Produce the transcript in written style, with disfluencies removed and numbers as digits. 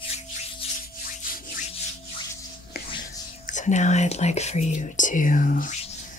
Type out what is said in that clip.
So now I'd like for you to